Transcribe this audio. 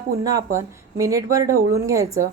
पुन्हा आपण मिनिटभर ढवळून घ्यायचं.